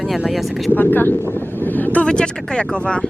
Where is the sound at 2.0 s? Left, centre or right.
Centre.